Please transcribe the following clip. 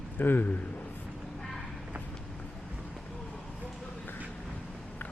เออ